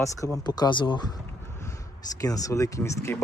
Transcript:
Ласка вам показував. Ось такий у нас великий місткий.